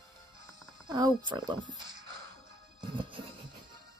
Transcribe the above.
Oh, for love.